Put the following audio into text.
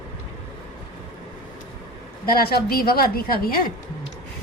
দাঁড়া, সব দি বাবা, দি খাবি। হ্যাঁ।